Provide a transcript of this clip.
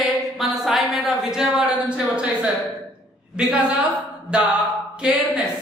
మన సాయి మీద విజయవాడ నుంచే వచ్చాయి sir, because of the careness.